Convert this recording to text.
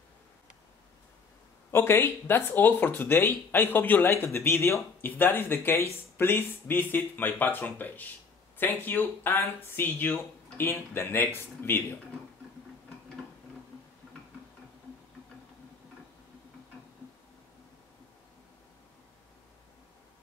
Okay, that's all for today. I hope you liked the video. If that is the case, please visit my Patreon page. Thank you and see you in the next video.